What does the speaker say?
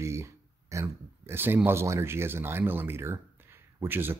And the same muzzle energy as a 9mm, which is a